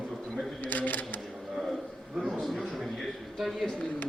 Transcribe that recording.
Тобто ми тоді не виносимо його на Виносимо. Якщо він є. Та є.